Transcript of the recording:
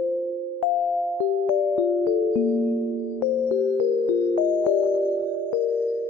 (no speech)